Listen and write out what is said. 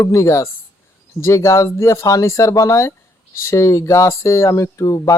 গাছ, যে গাছ দিয়ে ফার্নিচার বানায় সেই গাছে আমি একটু।